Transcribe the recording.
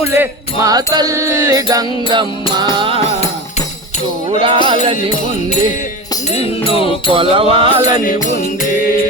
మా తల్లి గంగమ్మ, చూడాలని ఉంది నిన్ను కొలవాలని ఉంది.